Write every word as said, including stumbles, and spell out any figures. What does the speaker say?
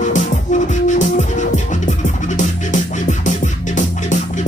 (no speech)